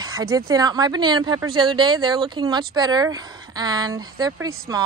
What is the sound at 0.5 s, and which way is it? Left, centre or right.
Speech, centre.